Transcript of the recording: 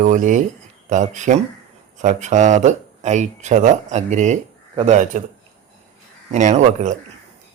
ലോലേ താക്ഷ്യം സാക്ഷാത് ഐക്ഷത അഗ്രേ കദാചിത്. ഇങ്ങനെയാണ് വാക്കുകൾ.